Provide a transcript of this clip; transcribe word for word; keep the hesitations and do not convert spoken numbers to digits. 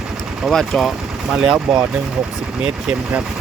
เพราะว่าเจาะมาแล้วบ่อหนึ่งหกสิบ เมตรเค็มครับ